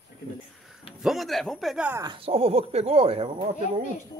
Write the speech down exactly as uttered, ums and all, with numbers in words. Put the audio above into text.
Vamos, André, vamos pegar. Só o vovô que pegou. É, a vovó pegou um.